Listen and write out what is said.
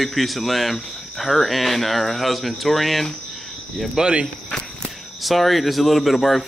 Big piece of lamb. Her and her husband Torian. Yeah, buddy. Sorry, there's a little bit of barbecue.